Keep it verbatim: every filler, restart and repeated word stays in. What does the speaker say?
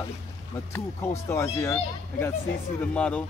My two co-stars here. I got Cece the model.